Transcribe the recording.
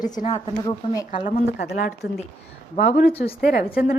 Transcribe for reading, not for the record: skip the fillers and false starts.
తెరిచినా అతని రూపమే కళ్ళ ముందు కదలాడుతుంది. బాబును చూస్తే రవిచంద్రన్.